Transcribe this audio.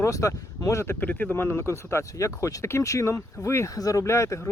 Просто можете перейти до мене на консультацію, як хочете. Таким чином, ви заробляєте гроші.